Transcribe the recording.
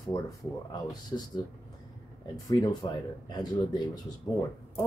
1944, our sister and freedom fighter Angela Davis was born.